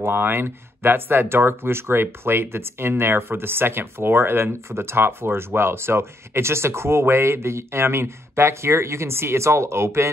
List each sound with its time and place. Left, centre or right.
0.0 s speech: right